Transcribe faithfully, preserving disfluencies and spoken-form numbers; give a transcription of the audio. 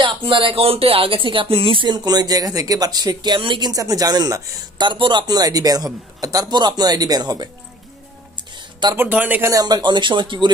আপনার অ্যাকাউন্টে আগে থেকে আপনি নিছেন কোনো এক জায়গা থেকে, বাট সে কেমনি কিনছে আপনি জানেন না, তারপর আপনার আইডি ব্যান হবে, তারপর আপনার আইডি ব্যান হবে। তারপর ধরেন এখানে আমরা অনেক সময় কি করি,